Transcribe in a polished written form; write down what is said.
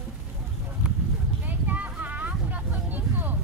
VKA pracovníku.